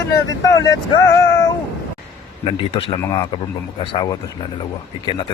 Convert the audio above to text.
Natin to, let's go! Nandito sila mga kabrum, mag-asawa to sila dalawa. Bigyan natin.